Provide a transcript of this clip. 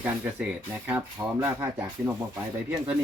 การเกษตรนะครับพร้อมล่าผ้าจากพี่น้องปองไปไปเพียงเท่านี้